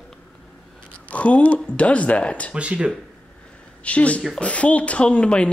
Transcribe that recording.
Who does that? What'd she do? She's full-tongued my